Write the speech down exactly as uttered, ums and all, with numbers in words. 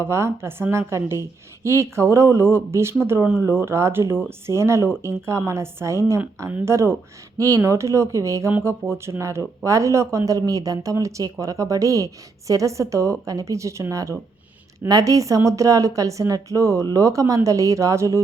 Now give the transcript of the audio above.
ప్రసన్నం కండి. ఈ కౌరవులు, భీష్మద్రోణులు, రాజులు, సేనలు, ఇంకా మన సైన్యం అందరూ నీ నోటిలోకి వేగముగా పోచున్నారు. వారిలో కొందరు మీ దంతములచే కొరకబడి శిరస్సుతో కనిపించుచున్నారు. నదీ సముద్రాలు కలిసినట్లు లోకమందలి రాజులు.